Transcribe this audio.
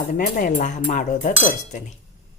ಆದಮೇಲೆ ಎಲ್ಲ ಮಾಡೋದು ತೋರಿಸ್ತೇನೆ.